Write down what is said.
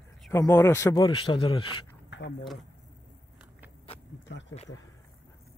Pa mora se boriš, šta da radiš. Pa mora. I tako to.